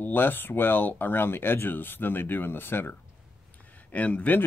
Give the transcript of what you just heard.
less well around the edges than they do in the center. And